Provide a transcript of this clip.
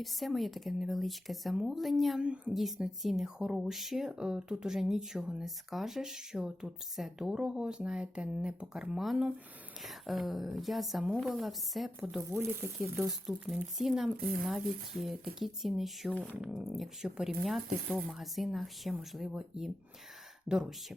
І все моє таке невеличке замовлення. Дійсно, ціни хороші. Тут уже нічого не скажеш, що тут все дорого, знаєте, не по карману. Я замовила все по доволі таки доступним цінам, і навіть такі ціни, що якщо порівняти, то в магазинах ще, можливо, і дорожче.